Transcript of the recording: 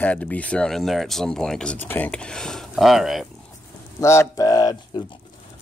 Had to be thrown in there at some point because it's pink. All right. Not bad.